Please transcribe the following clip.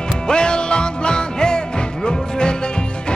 Well, long blonde hair, rose red lips.